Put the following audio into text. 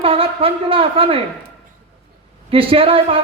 भागात फंड दिला असा नाही की शहराई भागात.